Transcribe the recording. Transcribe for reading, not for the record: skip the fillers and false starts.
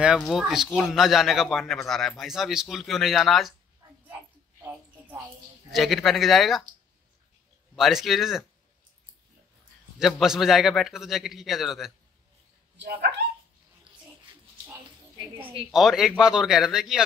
है वो स्कूल ना जाने का बहाने बता रहा है। भाई साहब स्कूल क्यों नहीं जाना आज? जैकेट पहन के जाएगा बारिश की वजह से? जब बस में जाएगा बैठ कर तो जैकेट की क्या जरूरत है? और एक बात और कह रहे थे कि।